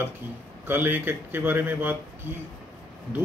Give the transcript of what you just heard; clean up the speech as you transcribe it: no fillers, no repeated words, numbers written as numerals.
की, कल एक एक्ट के बारे में बात की, दो।